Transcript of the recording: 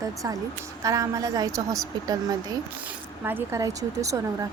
झाली, कारण आम्हाला जायचं हॉस्पिटलमध्ये. माझी करायची होती सोनोग्राफी.